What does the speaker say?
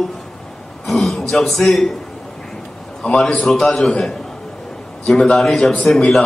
जब से हमारे श्रोता जो है, जिम्मेदारी जब से मिला।